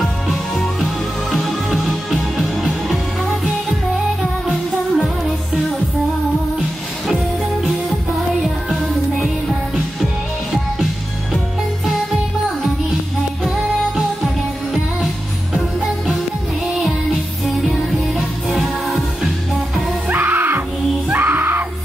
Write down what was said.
아직은 내가 완전 말할 수 없어. 두근두근 떨려오는 내 맘. 한참을 멍하니 날 바라보다가 난 콩당콩당 내 안에 스며들었죠. 나 아직은 아니지만.